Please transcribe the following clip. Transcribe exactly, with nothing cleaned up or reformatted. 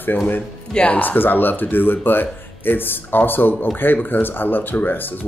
Filming. Yeah. And it's 'cause I love to do it, but it's also okay because I love to rest as well.